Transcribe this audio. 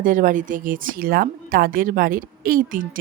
যাদের বাড়িতে গেছিলাম তাদের বাড়ির এই তিনটে।